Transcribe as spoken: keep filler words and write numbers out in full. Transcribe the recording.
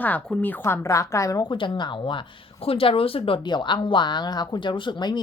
หากคุณมีความรักกลายเป็นว่าคุณจะเหงาอ่ะ คุณจะรู้สึกโดดเดี่ยวอ้างว้างนะคะ คุณจะรู้สึกไม่มี